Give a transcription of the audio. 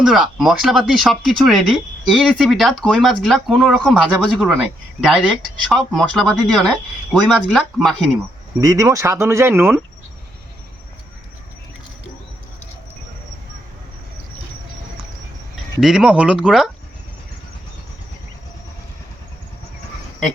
বন্ধুরা, মশলাপাতি সব কিছু রেডি। এই রেসিপিটাত কই মাছগুলা কোনো রকম ভাজাভাজি করবা নাই, ডাইরেক্ট সব মশলাপাতি দিয়ে কই মাছগুলা মাখিয়ে নিব। দিয়ে দিব স্বাদ অনুযায়ী নুন, দিয়ে দিব হলুদ গুঁড়া।